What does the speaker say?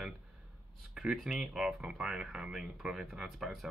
Scrutiny of compliant handling, improving transparency.